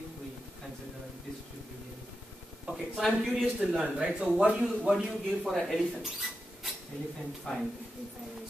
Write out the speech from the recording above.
We consider distributing. Okay, so I'm curious to learn, right? So what do you give for an elephant? Elephant 5.